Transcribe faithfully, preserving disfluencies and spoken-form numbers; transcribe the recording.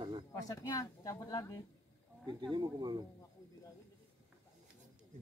Kosetnya cabut lagi. Pintunya mau kemana?